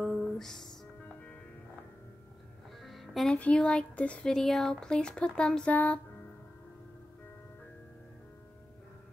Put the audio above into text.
And if you like this video, please put thumbs up.